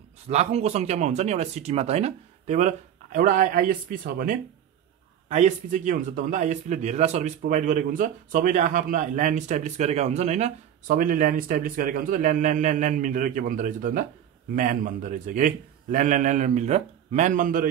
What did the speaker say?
लाखौँको सङ्ख्यामा हुन्छ नि एउटा सिटीमा त, होइन? त्यही भएर एउटा आइएसपी छ भने आइएसपी चाहिँ के हुन्छ त भन्दा आइएसपीले धेरैलाई सर्भिस प्रोभाइड गरेको हुन्छ, सबैले आफ्नो ल्यान्ड इस्टाब्लिस गरेका हुन्छन्, होइन? सबैले ल्यान्ड इस्टाब्लिस गरेका हुन्छ। ल्यान्ड ल्यान्ड ल्यान्ड ल्यान्ड मिलेर के भन्दो रहेछ त भन्दा म्यान भन्दो रहेछ कि। ल्यान्ड ल्यान्ड ल्यान्ड मिलेर म्यान भन्दो रहेछ।